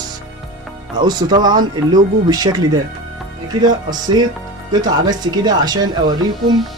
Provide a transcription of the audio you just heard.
هقص طبعا اللوجو بالشكل ده. كده قصيت قطعة بس كده عشان اوريكم.